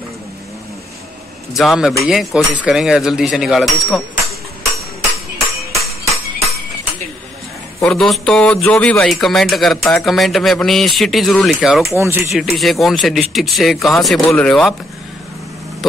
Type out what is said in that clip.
जाम है भैया, कोशिश करेंगे जल्दी से निकाला इसको। और दोस्तों जो भी भाई कमेंट करता है, कमेंट में अपनी सिटी जरूर लिखा करो, कौन सी सिटी से, कौन से डिस्ट्रिक्ट से, कहां से बोल रहे हो आप। तो।